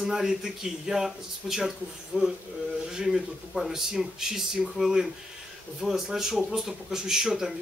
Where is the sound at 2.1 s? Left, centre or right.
Right.